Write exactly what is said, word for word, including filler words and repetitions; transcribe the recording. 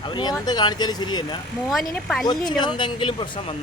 അവർ എന്ത് കാണിച്ചാലും ശരിയല്ല. മോനിന് പല്ലിനോ എന്തെങ്കിലും പ്രശ്നം വന്നാൽ.